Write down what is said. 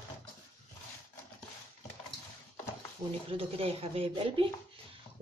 ونفرده كده يا حبايب قلبي.